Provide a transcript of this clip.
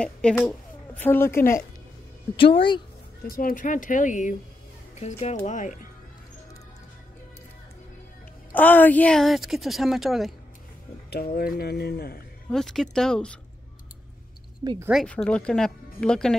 If it for looking at jewelry. That's what I'm trying to tell you. Because it's got a light. Oh yeah, let's get those. How much are they? $1.99. Let's get those. It'd be great for looking at.